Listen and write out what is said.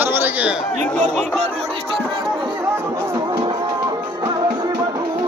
6:30ಗೆ. 200 300 ನೋಡಿ.